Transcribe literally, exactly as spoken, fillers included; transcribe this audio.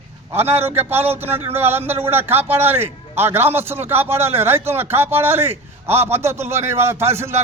అనారోగ్య పాలవుతున్నటువంటి వాళ్ళందరూ కూడా కాపాడాలి, ఆ గ్రామస్తులను కాపాడాలి, రైతులను కాపాడాలి. ఆ పద్ధతుల్లోనే ఇవాళ తహసీల్దార్.